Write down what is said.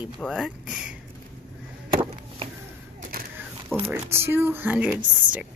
Book. Over 200 stickers.